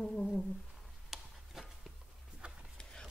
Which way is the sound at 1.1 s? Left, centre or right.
Centre.